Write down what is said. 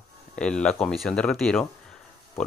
La comisión de retiro. Por